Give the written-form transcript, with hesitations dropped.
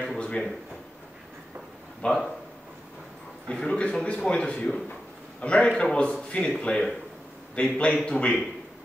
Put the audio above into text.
Was winning. But if you look at it from this point of view, America was finite player. They played to win.